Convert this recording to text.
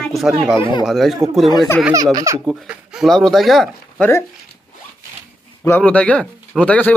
कुक्कू सारी निकाल दूंगा बाहर। गाइस कुक्कू देखो कैसी लग रही है गुलाब की। कुक्कू गुलाब रोता है क्या? अरे गुलाब रोता है क्या? रोता है क्या? सही।